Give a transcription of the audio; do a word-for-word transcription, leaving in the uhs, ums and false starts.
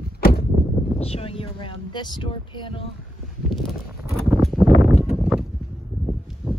Showing you around this door panel.